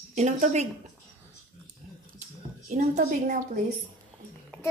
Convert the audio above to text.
Inom tubig. Inom tubig now, please.